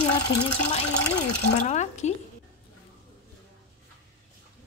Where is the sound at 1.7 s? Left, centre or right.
Left.